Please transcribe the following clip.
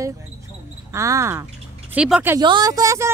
Ah, sí, porque yo estoy haciendo.